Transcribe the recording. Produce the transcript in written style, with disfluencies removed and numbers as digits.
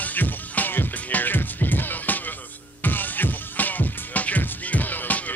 We up in here.